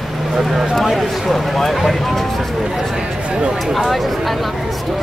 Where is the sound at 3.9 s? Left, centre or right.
Centre.